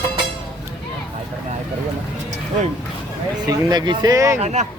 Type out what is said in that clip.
Hyper na hyper yan. Uy, Gising na gising.